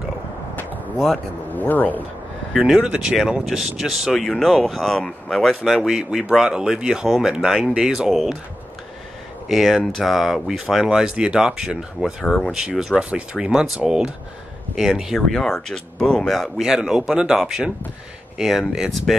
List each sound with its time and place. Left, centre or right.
0.9 s speech: centre
1.5 s speech: left
2.6 s speech: centre
5.6 s speech: centre
6.0 s speech: right
9.5 s speech: centre
10.9 s speech: centre
14.8 s speech: centre
16.5 s speech: centre